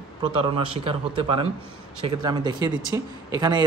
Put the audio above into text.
প্রতারণার শিকার হতে পারেন। সেক্ষেত্রে আমি দেখিয়ে দিচ্ছি। এখানে।